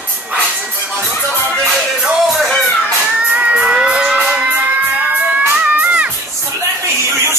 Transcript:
Let me hear you.